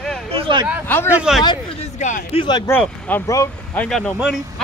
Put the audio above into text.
He's like, I'm going to fight for this guy. He's like, bro, I'm broke. I ain't got no money.